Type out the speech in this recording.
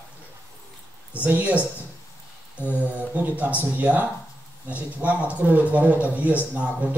Заезд, будет там судья, значит, вам откроют ворота, въезд на грунтовую.